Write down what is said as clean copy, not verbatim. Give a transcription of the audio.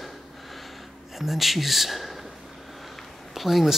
And then she's playing the